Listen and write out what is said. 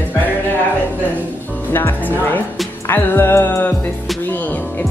It's better to have it than not to, right? I love this green. It's